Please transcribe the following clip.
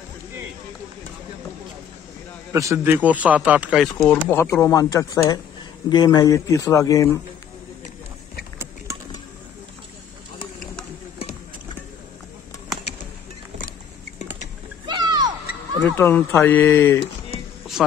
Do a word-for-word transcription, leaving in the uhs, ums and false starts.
प्रसिद्धि को सात आठ का स्कोर। बहुत रोमांचक से गेम है ये, तीसरा गेम। रिटर्न था ये।